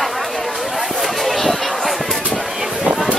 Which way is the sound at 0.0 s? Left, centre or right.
Centre.